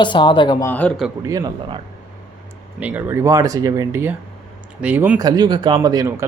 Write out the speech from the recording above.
சாதகமாக இருக்கக்கூடிய நல்ல நாள். நீங்கள் வழிபாடு செய்ய வேண்டிய தெய்வம் கலியுக காமதேனு.